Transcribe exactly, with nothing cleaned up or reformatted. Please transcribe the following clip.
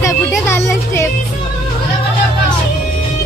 कुठे चाललं स्टेप?